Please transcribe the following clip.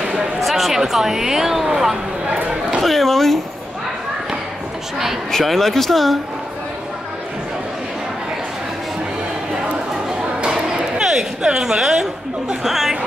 Het tasje heb ik al heel lang. Oké, mami. Tasje mee. Shine like a star. Kijk, daar is Marijn. Hi.